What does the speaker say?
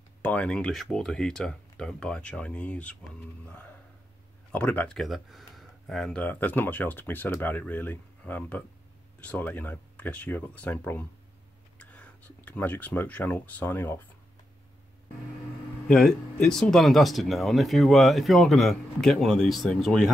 Buy an English water heater, don't buy a Chinese one. I'll put it back together, and there's not much else to be said about it really, but just thought I'd let you know. Guess you have got the same problem. Magic Smoke Channel signing off. Yeah, it's all done and dusted now, and if you are going to get one of these things, or you